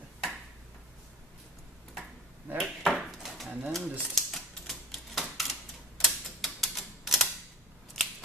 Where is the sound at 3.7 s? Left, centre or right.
Centre.